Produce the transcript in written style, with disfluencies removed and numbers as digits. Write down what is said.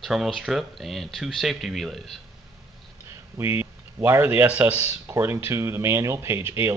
Terminal strip and two safety relays. We wire the SS according to the manual, page A11.